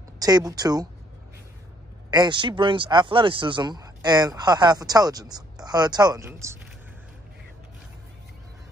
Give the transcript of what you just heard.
Table 2. And she brings athleticism and her half intelligence, her intelligence.